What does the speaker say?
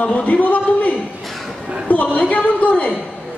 বোধি বাবা, তুমি বললে কেমন করে?